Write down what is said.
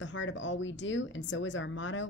The heart of all we do, and so is our motto,